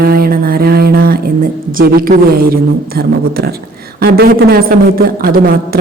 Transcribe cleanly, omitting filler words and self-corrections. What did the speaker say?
നാരായണ നാരായണ എന്ന് ജപിക്കുകയായിരുന്നു ധർമ്മപുത്രർ. അദ്ദേഹത്തിന് ആ സമയത്ത് അത് മാത്രം.